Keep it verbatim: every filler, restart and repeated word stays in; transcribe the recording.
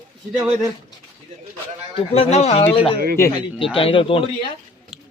तुपलंच नाव. ते ते कॅन्डल तोंड.